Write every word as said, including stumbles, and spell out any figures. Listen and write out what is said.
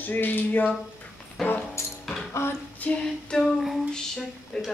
Jabka a dědoušek.